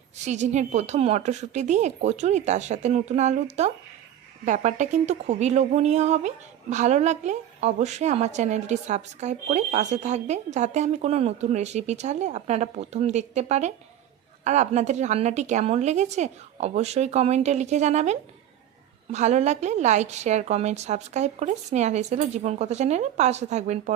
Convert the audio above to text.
সিজনের প্রথম মটরশুঁটি দিয়ে কচুরি, তার সাথে নতুন আলুর দম, ব্যাপারটা কিন্তু খুবই লোভনীয় হবে। ভালো লাগলে অবশ্যই আমার চ্যানেলটি সাবস্ক্রাইব করে পাশে থাকবেন, যাতে আমি কোনো নতুন রেসিপি ছাড়লে আপনারা প্রথম দেখতে পারেন। আর আপনাদের রান্নাটি কেমন লেগেছে অবশ্যই কমেন্টে লিখে জানাবেন। ভালো লাগলে like, share, comment, subscribe করে স্নেহা হেসেল জীবন কথা চ্যানেলের পাশে থাকবেন।